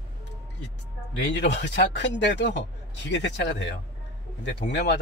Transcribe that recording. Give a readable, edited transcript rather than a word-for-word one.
이 레인지로버 차 큰데도 기계세차가 돼요. 근데 동네마다.